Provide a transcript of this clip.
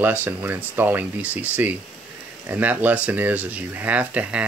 Lesson when installing DCC, and that lesson is you have to